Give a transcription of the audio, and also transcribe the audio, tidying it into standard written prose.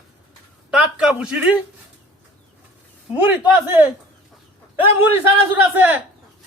টাটকা বুসিরি মুড়ি তো আছে, এ মুড়ি সারাসুর আছে।